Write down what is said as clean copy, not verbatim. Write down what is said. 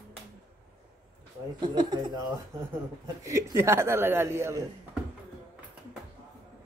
भाई पूरा फैलाओ। ज्यादा लगा लिया भाई।